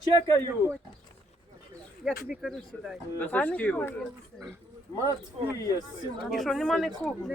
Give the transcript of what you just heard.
Чекаю. Я тобі кажу, сідай. Без очків уже. Матвія, син. І що, нема нікого?